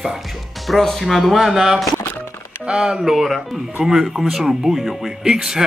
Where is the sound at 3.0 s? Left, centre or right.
Centre.